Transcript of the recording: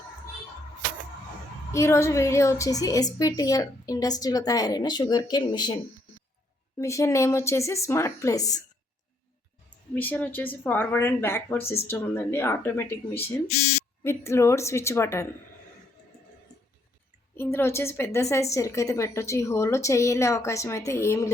ఈరోజు వీడియో వచ్చేసి ఎస్పీటీఎల్ ఇండస్ట్రీలో తయారైన sugar cane machine. Machine name వచ్చేసి smart plus. Machine వచ్చేసి forward and backward system ఉందండి. Automatic machine with load switch button. ఇందులో వచ్చేసి పెద్ద సైజ్ చెరుకు అయితే పెట్టొచ్చు. ఈ హోల్లో చేయలే అవకాశం అయితే ఏమి.